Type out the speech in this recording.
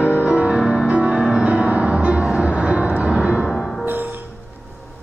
(no speech)